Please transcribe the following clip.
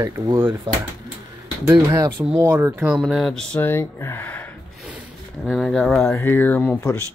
The wood if I do have some water coming out of the sink. And then I got right here, I'm gonna put a